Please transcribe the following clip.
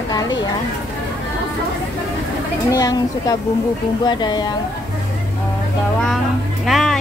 Sekali ya. Ini yang suka bumbu-bumbu, ada yang bawang. Nah,